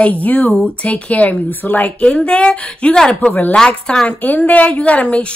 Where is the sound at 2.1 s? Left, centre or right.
Centre.